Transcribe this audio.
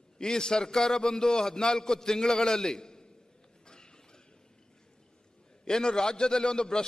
ಈ ಸರ್ಕಾರ ಬಂದು 14 ತಿಂಗಳುಗಳಲ್ಲಿ ಏನು ರಾಜ್ಯದಲ್ಲಿ ಒಂದು ಭ್ರಷ್ಟ.